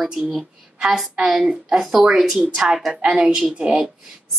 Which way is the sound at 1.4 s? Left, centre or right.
Right.